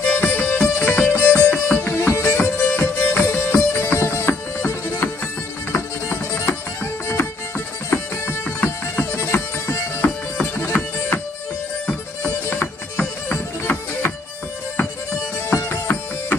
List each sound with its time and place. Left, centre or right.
0.0 s music: left
2.0 s music: left
2.4 s music: left
12.2 s music: left